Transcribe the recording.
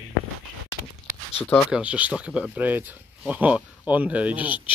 So Tarkan's just stuck a bit of bread on there. He just